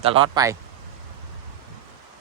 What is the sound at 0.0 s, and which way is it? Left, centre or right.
Speech, centre.